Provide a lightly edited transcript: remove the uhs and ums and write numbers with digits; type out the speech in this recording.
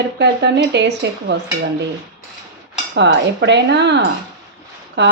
మిరపకాయలతోనే taste ఎక్కువ వస్తుందండి. ఎప్పుడైనా.